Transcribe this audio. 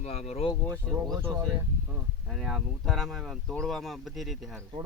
આમ રોગ ઓછો રોગ ઓછો છે. આવે. અને આમ ઉતારામાં, આમ તોડવામાં બધી રીતે સારું.